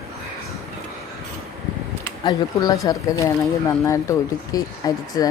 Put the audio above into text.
അഴുക്കുള്ള ശർക്കരയാണെങ്കിൽ നന്നായിട്ട് ഉരുക്കി അരിച്ച്.